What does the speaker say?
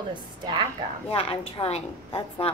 To stack them. Yeah, I'm trying. That's not